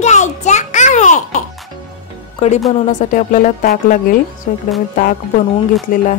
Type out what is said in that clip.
घ्यायचा आहे. कढी बनवण्यासाठी आपल्याला ताक लागेल. सो इकडे मी ताक बनवून घेतलेला.